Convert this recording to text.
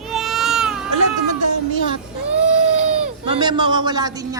Wala, dumadami ha. Mamaya mawawala din yan.